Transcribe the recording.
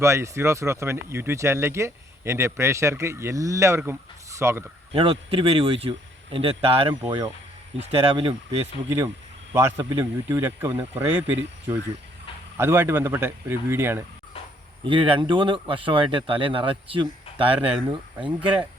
By 007 YouTube ചാനലിലേക്ക് എന്റെ പ്രേക്ഷകർക്ക് എല്ലാവർക്കും സ്വാഗതം. എന്നോട് ഒത്തിരി പേര് ചോദിച്ചു, എന്റെ താരൻ പോയോ? ഇൻസ്റ്റാഗ്രാമിലും ഫേസ്ബുക്കിലും വാട്സപ്പിലും യൂട്യൂബിലൊക്കെ വന്ന് കുറേ പേര് ചോദിച്ചു. അതുമായിട്ട് ബന്ധപ്പെട്ട ഒരു വീഡിയോ ആണ്. എനിക്കൊരു 2-3 വർഷമായിട്ട് തല നിറച്ചും താരനായിരുന്നു. ഭയങ്കര.